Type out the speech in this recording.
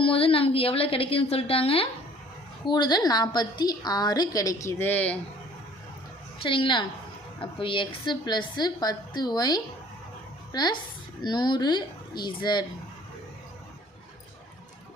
போது நமக்கு எவ்வளோ கிடைக்குதுன்னு சொல்லிட்டாங்க? கூடுதல் 46 கிடைக்கிது. சரிங்களா? அப்போ x plus 10y plus 100 Z.